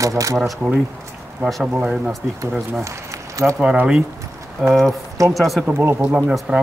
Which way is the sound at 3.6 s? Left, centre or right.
Centre.